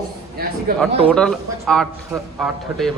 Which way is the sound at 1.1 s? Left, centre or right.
Centre.